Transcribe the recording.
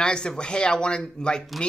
I said, hey, I want to like